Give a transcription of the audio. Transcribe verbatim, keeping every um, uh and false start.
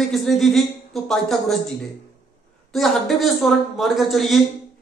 किसने दी थी? तो पाइथागोरस जी ने। तो ये हंड्रेड परसेंट मानकर चलिए।